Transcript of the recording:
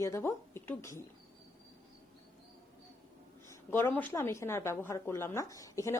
দেবো একটু ঘি। গরম মশলা আমি এখানে আর ব্যবহার করলাম না। এখানে।